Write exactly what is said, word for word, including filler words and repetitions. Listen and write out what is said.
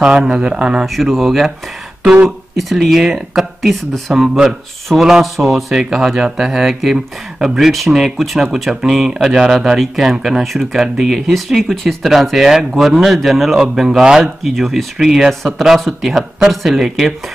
नज़र आना शुरू हो गया। तो इसलिए इकतीस दिसंबर सोलह सौ से कहा जाता है कि ब्रिटिश ने कुछ ना कुछ अपनी अजारादारी कायम करना शुरू कर दी है। हिस्ट्री कुछ इस तरह से है। Governor general of Bengal की जो हिस्ट्री है, सत्रह सौ तिहत्तर से लेके।